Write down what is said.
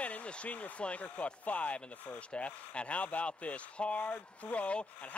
The senior flanker caught 5 in the first half. And how about this hard throw? And